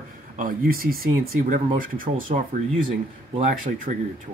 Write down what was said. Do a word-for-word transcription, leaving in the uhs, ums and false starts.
uh, U C C N C, whatever motion control software you're using, will actually trigger your tool.